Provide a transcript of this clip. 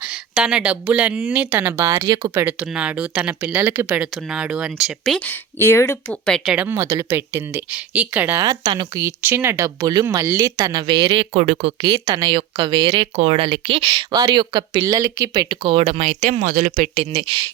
తన డబ్బులన్నీ తన భార్యకు పెడుతున్నాడు, తన పిల్లలకి పెడుతున్నాడు అని చెప్పి ఏడుపు పెట్టడం మొదలుపెట్టింది. ఇక్కడ తనకు ఇచ్చిన డబ్బులు మళ్ళీ తన వేరే కొడుకుకి, తన యొక్క వేరే కోడలికి, వారి యొక్క పిల్లలకి పెట్టుకోవడం అయితే మొదలుపెట్టింది.